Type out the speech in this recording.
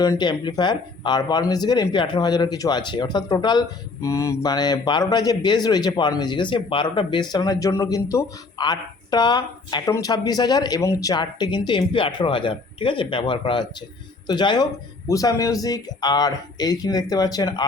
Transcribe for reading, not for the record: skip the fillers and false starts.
20 amplifier, আর পাওয়ার মিউজিকের MP 18,000-এর কিছু আছে। অর্থাৎ টোটাল মানে 12টা যে বেস রয়েছে পাওয়ার মিউজিকের, সেই 12টা বেস চালানোর জন্য কিন্তু 8টা অ্যাটম 26,000 এবং 4টে কিন্তু MP 18,000, ঠিক আছে, ব্যবহার করা হচ্ছে। তো যাই হোক, উষা মিউজিক। আর এইখানে দেখতে পাচ্ছেন।